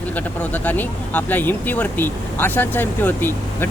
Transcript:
गटप्रवर्तकांनी आपल्या हिमतीवरती, आशांच्या हिमतीवरती.